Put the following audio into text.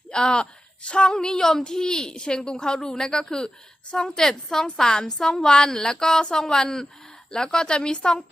ช่องนิยมที่เชียงตุงเขาดูนั่นก็คือช่อง7ช่อง3ช่องวัน แล้วก็ช่องวัน แล้วก็จะมีช่อง